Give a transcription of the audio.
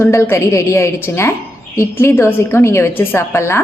சுண்டல் கறி ரெடி ஆயிடுச்சுங்க. இட்லி தோசைக்கும் நீங்கள் வச்சு சாப்பிட்லாம்.